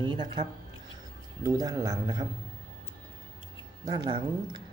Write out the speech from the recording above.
นี้นะครับ ดูด้านหลังนะครับ ด้านหลัง